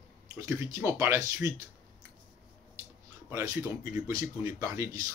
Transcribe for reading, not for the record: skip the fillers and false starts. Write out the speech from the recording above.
Parce qu'effectivement, par la suite, il est possible qu'on ait parlé d'Israël.